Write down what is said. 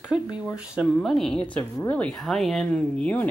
Could be worth some money. It's a really high-end unit.